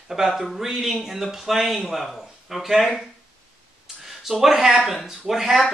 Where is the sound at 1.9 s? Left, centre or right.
Centre.